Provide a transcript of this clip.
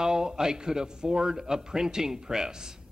How I could afford a printing press.